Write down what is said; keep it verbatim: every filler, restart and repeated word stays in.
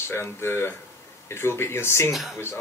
And uh, it will be in sync with.